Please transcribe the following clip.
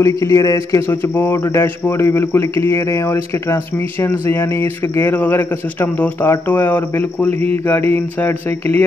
Clear है। इसके switch board, dashboard भी बिल्कुल क्लियर है और इसके ट्रांसमिशन यानी इसके गियर वगैरह का सिस्टम दोस्त ऑटो है और बिल्कुल ही गाड़ी इनसाइड से क्लियर।